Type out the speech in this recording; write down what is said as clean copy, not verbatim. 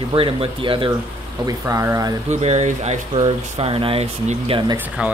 You breed them with the other OB fryeri, the blueberries, icebergs, fire and ice, and you can get a mix of color.